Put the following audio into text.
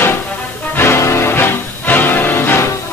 (no speech)